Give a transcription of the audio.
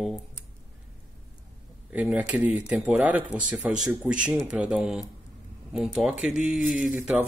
Ele não é aquele temporário que você faz o circuitinho para dar um toque, ele trava.